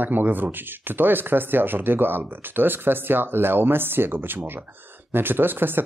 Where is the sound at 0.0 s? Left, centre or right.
Right.